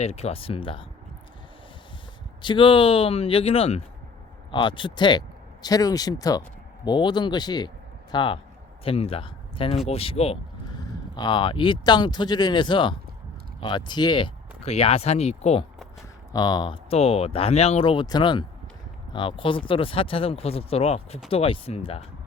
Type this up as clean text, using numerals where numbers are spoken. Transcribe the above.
이렇게 왔습니다. 지금 여기는 주택, 체류형 쉼터 모든 것이 다 됩니다. 되는 곳이고, 이 땅 토지로 인해서 뒤에 그 야산이 있고, 또 남양으로부터는 고속도로 4차선 고속도로와 국도가 있습니다.